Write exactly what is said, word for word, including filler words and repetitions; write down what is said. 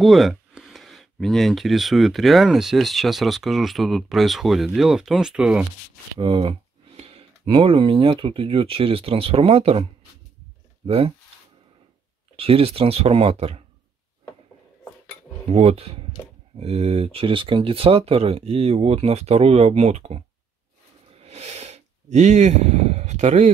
Другое. Меня интересует реальность. Я сейчас расскажу, что тут происходит. Дело в том, что э, ноль у меня тут идет через трансформатор, да? Через трансформатор. Вот. Э, через конденсаторы и вот на вторую обмотку. И вторые